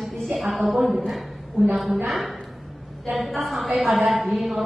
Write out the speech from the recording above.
Justisi ataupun dengan undang-undang, dan kita sampai pada.